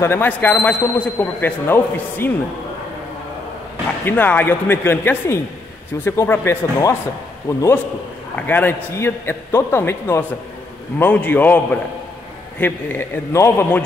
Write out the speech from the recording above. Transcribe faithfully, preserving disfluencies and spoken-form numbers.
É mais caro, mas quando você compra peça na oficina, aqui na Águia Automecânica é assim. Se você compra peça nossa, conosco, a garantia é totalmente nossa. Mão de obra, é nova mão de